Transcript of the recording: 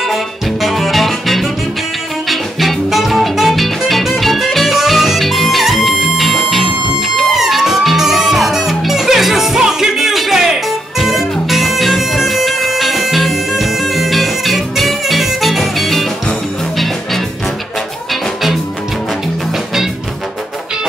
This is funky music!